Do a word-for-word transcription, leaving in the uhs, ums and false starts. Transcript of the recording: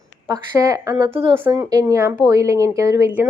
പക്ഷേ അന്നത്തെ ദിവസം ഞാൻ പോയില്ലെങ്കിൽ എനിക്കതൊരു വലിയ.